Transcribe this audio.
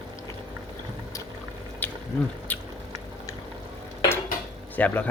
แซ่บแล้วครับ